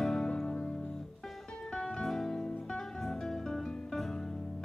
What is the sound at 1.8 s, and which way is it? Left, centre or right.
Music, centre.